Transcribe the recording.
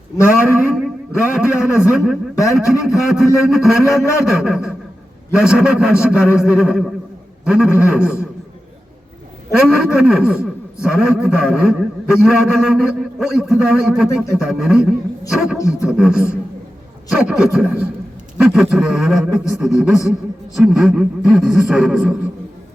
Narin'in, Rabia Naz'ın, Berkin'in katillerini koruyanlar da onlar. Yaşama karşı garezleri var. Bunu biliyoruz. Onları tanıyoruz. Saray iktidarı ve iradelerini o iktidara ipotek edenleri çok iyi tanıyoruz. Çok kötüler. Bu kötülüğe yöneltmek istediğimiz şimdi bir dizi sorumuz var.